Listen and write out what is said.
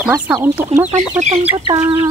Masa untuk makan petang-petang.